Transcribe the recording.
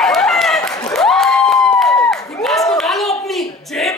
विकास को डालो अपनी जेब।